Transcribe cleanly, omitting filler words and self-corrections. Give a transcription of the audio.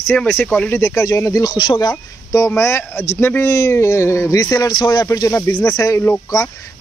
Same वैसे quality देखकर जो है ना दिल खुश हो गया। तो मैं जितने भी रीसेलर्स हो या फिर जो है ना बिजनेस है लोग का।